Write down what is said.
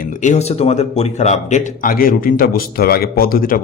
এই হচ্ছে তোমাদের পরীক্ষার আপডেট। আগে রুটিনটা বুঝতে হবে, আগে পদ্ধতিটা।